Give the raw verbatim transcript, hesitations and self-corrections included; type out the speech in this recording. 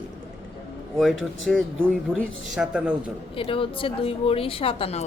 Wait হচ্ছে দুই ভরি সাত আনা ওজন। এটা হচ্ছে দুই ভরি সাত আনা।